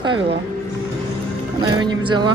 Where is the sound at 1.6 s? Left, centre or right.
Centre.